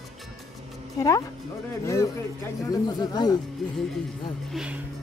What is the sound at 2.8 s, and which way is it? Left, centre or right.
Speech, centre.